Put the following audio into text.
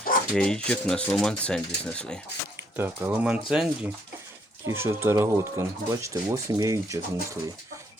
Яєчок на Ломан Сенді знесли. Так, а Ломан Сенді, ті, що второгодка, бачите, 8 яєчок знесли.